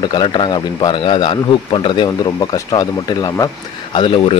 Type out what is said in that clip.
கலட்டுறாங்க அப்படின்னு பாருங்கள். அது அன்ஹூக் பண்ணுறதே வந்து ரொம்ப கஷ்டம். அது மட்டும் இல்லாமல் அதில் ஒரு